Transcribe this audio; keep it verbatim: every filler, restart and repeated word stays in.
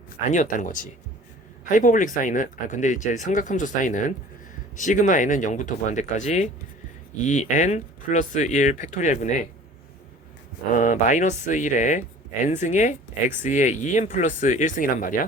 아니었다는 거지. Hyperbolic 사인은, 아, 근데 이제 삼각함수 사인은 시그마 n은 영부터 무한대까지 이엔 플러스 일 factorial 분의 어, 마이너스 일에 n승의 x의 이엔 플러스 일승이란 말이야.